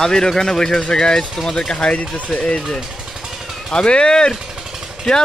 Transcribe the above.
আবির ওখানে বসে আছে গাইস, তোমাদেরকে হাই দিতেছে। এই যে আবির, কি।